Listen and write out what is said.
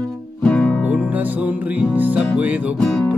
Con una sonrisa puedo comprar.